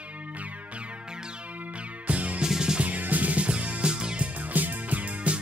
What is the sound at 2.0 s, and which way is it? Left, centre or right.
Music, right.